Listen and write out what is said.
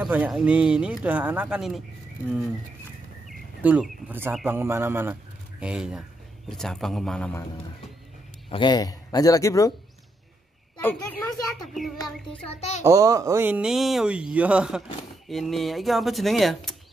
Banyak ini udah anakan ini. Tuh loh, bercabang kemana-mana. Iya, bercabang kemana-mana. Oke, lanjut lagi, bro. Lanjut, masih ada beluang di sote. Oh ini, oh iya. Ini apa jenenge ya?